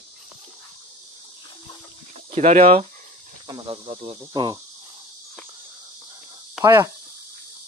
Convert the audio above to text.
기다려. 잠깐만, 나도. 어. 파야.